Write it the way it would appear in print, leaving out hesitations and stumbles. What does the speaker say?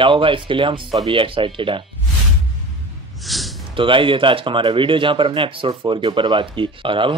क्या होगा इसके लिए हम सभी एक्साइटेड हैं। तो गाइस ये था आज का हमारा वीडियो जहां पर हमने एपिसोड 4 के ऊपर बात की और अब।